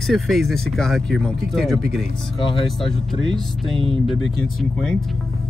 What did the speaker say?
Você fez nesse carro aqui, irmão? O que que tem de upgrades? O carro é estágio 3, tem BB550.